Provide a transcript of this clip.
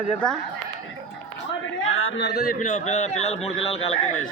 జత? 16.5తో చెప్పిన పిల్లలు, మూడు పిల్లలు కాళ్ళ కింద.